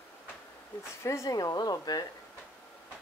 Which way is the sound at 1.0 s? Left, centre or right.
Left.